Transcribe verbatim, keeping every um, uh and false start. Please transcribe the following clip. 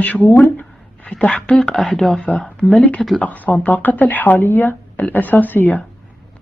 مشغول في تحقيق أهدافه. ملكة الأغصان طاقته الحالية الأساسية.